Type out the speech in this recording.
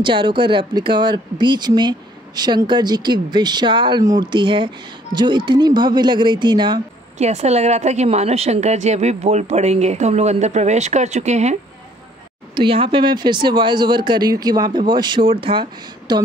चारों का रेप्लिका और बीच में शंकर जी की विशाल मूर्ति है जो इतनी भव्य लग रही थी ना कि ऐसा लग रहा था कि मानो शंकर जी अभी बोल पड़ेंगे। तो हम लोग अंदर प्रवेश कर चुके हैं। तो यहाँ पे मैं फिर से वॉइस ओवर कर रही हूँ कि वहाँ पे बहुत शोर था, तो हम।